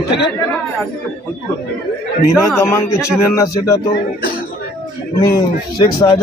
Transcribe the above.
বিনয় তামাংকে চিনেন না, সেটা তো উনি শেখ শাহজাহান।